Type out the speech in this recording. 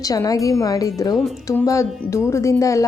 ಚೆನ್ನಾಗಿ ಮಾಡಿದರು. ತುಂಬ ದೂರದಿಂದ ಎಲ್ಲ.